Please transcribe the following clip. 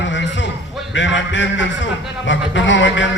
తెలుసు, మేమంటే ఏం తెలుసు, మా కుటుంబం అంటే ఏం.